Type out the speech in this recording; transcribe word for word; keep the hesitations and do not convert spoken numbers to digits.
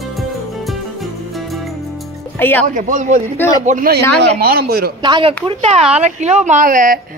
ஐயா ஓகே, போதும் போதும். இதுக்கு மேல போட்டுனா நாங்க- மானம் போயிடும். நாங்க கொடுத்த அரை கிலோ மாவை.